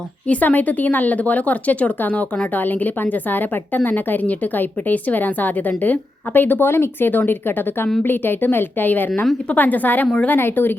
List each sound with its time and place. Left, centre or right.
0.3 s a woman's voice: left